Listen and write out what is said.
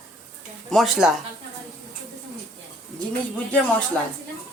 মশলা, জিনিস বুঝছে মশলা।